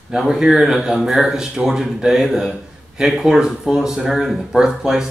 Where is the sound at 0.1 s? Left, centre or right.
Centre.